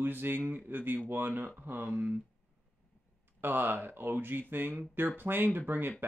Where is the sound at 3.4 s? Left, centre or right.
Right.